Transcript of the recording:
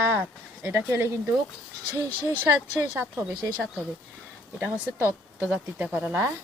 এটা খেলে কিন্তু সেই স্বাদ হবে, সেই স্বাদ হবে। এটা হচ্ছে তত্ত্বজাতিতে করলা।